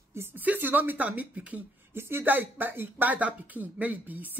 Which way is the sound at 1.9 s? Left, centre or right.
Right.